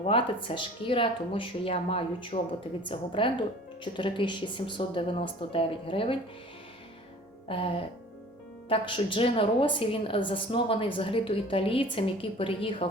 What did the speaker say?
Це шкіра, тому що я маю чоботи від цього бренду 4799 гривень. Так що Джино Росі, він заснований взагалі-то італійцем, який переїхав.